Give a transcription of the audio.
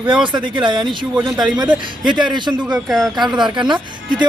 व्यवस्था देखील आहे आणि शिवभोजन थाळीमध्ये हे त्या रेशन कार्डधारकांना तिथे.